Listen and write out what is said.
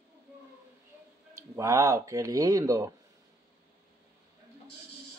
Wow, qué lindo.